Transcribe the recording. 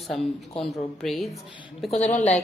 Some cornrow braids because I don't like.